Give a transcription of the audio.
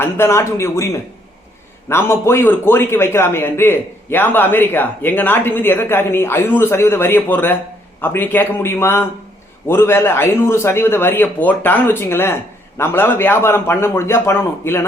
அந்த நாட்டினுடைய உரிமை. நம்ம போய் ஒரு கோரிக்கை வைக்கலாமே என்று, ஏம்பா அமெரிக்கா எங்க நாட்டு மீது எதற்காக நீ 500% வரியை போடுற அப்படின்னு கேட்க முடியுமா? ஒருவேளை 500% வரியை போட்டாங்கன்னு வச்சுங்களேன், நம்மளால வியாபாரம் பண்ண முடிஞ்சா பண்ணணும், இல்லைன்னா.